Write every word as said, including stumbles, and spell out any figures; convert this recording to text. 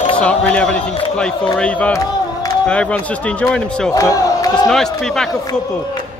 Don't really have anything to play for either. Uh, everyone's just enjoying themselves, but it's nice to be back at football.